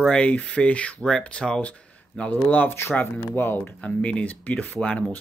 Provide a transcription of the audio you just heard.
Ray, fish, reptiles, and I love traveling the world and meeting these beautiful animals.